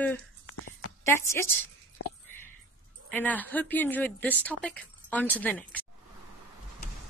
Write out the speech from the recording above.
That's it. And I hope you enjoyed this topic. On to the next.